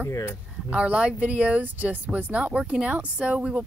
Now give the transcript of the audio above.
Here. Our live videos just was not working out, so we will